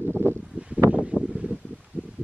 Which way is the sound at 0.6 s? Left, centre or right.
Right.